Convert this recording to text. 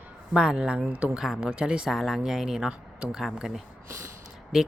บ้านหลังตรงข้ามกับชลิสาหลังใหญ่นี่เนาะ ตรงข้ามกันนี่ เด็ก